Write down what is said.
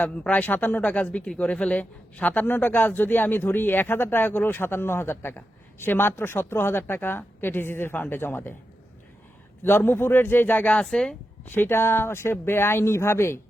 প্রায় 57টা গাছ বিক্রি করে ফেলে। 57টা গাছ যদি আমি ধরি 1000 টাকা করেও 57,000 টাকা, সে মাত্র 17,000 টাকা কেটিসিসির ফান্ডে জমা দেয়। ধর্মপুরের যে জায়গা আছে সেটা সে বেআইনিভাবে